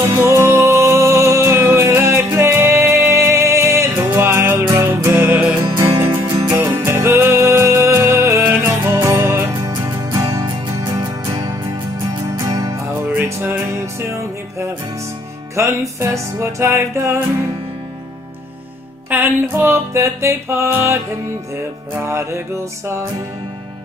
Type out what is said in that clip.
More will I play the wild rover. No, never, no more. I'll return to me parents, confess what I've done, and hope that they pardon their prodigal son.